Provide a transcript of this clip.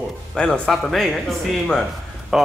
Vai lançar também? Aí em cima. Ó,